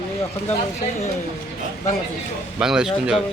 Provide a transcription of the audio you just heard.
এখন যাবো হচ্ছে বাংলাদেশ। বাংলাদেশ কোন জায়গায়?